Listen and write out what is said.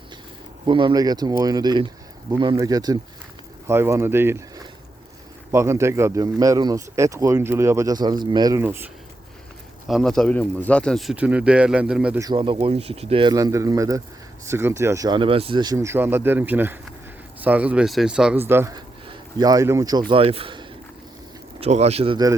Bu memleketin koyunu değil. Bu memleketin hayvanı değil. Bakın tekrar diyorum. Merinos et koyunculuğu yapacaksanız Merinos. Anlatabiliyor muyum? Zaten sütünü değerlendirmede şu anda koyun sütü değerlendirilmede sıkıntı yaşıyor. Hani ben size şimdi şu anda derim ki ne? Sakız besleyin. Sakız da yaylımı çok zayıf. Çok aşırı derece.